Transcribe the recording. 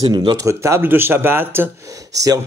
Notre table de Shabbat, c'est en